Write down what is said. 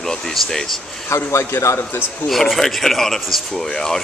These days. How do I get out of this pool? How do I get out of this pool? Yeah. How